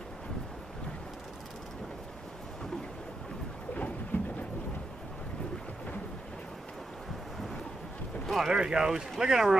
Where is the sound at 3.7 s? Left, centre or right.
Left.